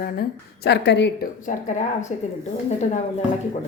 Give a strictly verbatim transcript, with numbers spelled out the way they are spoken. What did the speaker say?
ആണ് ശർക്കര ഇട്ടു. ശർക്കര ആവശ്യത്തിനിട്ടു. എന്നിട്ട് ഇതാ ഒന്ന് ഇളക്കി കൊടുത്തു.